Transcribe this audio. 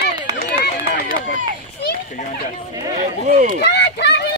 All right, you're up, bud. Okay, you're on deck. All right, blue.